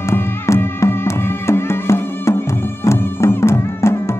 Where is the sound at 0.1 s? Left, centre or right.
Left.